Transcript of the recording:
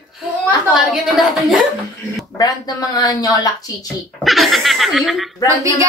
Oo nga, Targetin natin yan. Brand ng mga Nyolak Chichi. Ano yun? Brand Magbigay.